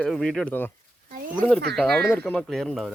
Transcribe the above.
Video എടുത്തോ. ഇവിടെ നിന്ന് എടുക്കട്ടോ, അവിടെ നിന്ന് എടുക്കുമ്പോൾ ക്ലിയർ ഉണ്ടാവില്ല.